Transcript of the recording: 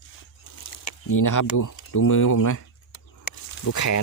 นี่นะครับ ดูมือผมนะ ดูแขน